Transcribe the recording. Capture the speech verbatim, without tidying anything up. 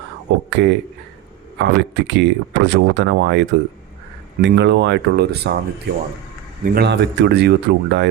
ഒക്കെ ആ വ്യക്തിക്ക് പ്രചോദനമായത് നിങ്ങളുമായിട്ടുള്ളൊരു സാന്നിധ്യമാണ്. നിങ്ങളാ വ്യക്തിയുടെ ജീവിതത്തിൽ ഉണ്ടായത്.